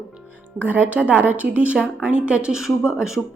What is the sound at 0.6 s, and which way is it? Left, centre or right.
Speech, right.